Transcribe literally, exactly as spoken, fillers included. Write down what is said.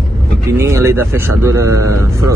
O pininho ali da fechadura.